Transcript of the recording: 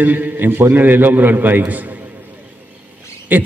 En poner el hombro al país.